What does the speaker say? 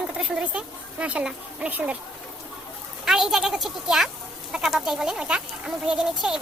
কতটা সুন্দর হয়েছে, মাশাআল্লাহ অনেক সুন্দর। আর এই জায়গায় হচ্ছে টিকিয়া বা কাবাব যাই বলেন, ওইটা আমি ভেজে নিচ্ছে।